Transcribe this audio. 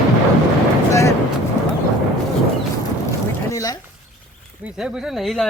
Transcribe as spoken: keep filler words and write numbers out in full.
સાહેબ, મીઠાઈ નહીં લાય? મીઠાઈ બીઠાઈ નહીં લાવે.